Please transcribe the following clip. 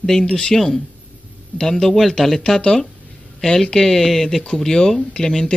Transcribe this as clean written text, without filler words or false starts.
De inducción dando vuelta al estátor es el que descubrió Clemente